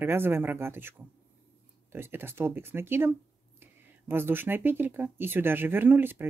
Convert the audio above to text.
Провязываем рогаточку. То есть это столбик с накидом, воздушная петелька, и сюда же вернулись,